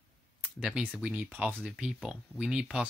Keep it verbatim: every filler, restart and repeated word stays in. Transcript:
That means that we need positive people. We need positive.